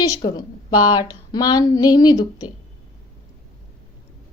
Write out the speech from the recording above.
विशेष करून पाठ, मान नेहमी दुखते.